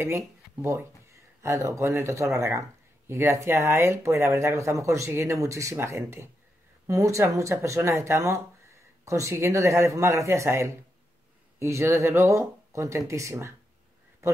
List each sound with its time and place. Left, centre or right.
0.6 s speech: right